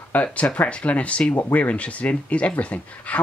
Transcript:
At PracticalNFC, what we're interested in is everything. How